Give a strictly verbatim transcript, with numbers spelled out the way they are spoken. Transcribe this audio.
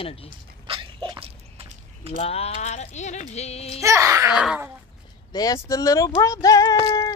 Energy. Lot of energy. And there's the little brother.